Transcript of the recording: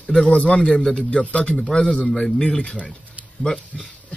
There was one game that it got stuck in the prizes and I nearly cried. But.